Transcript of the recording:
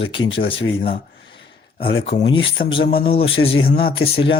Закінчилась війна. Але комуністам заманулося зігнати селян.